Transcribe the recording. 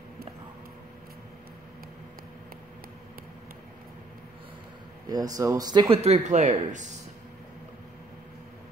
No. Yeah, so we'll stick with 3 players.